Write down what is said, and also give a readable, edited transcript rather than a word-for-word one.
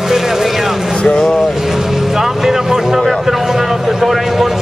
Ledningen. Kör! Så han blir den första veteranen att köra in på en.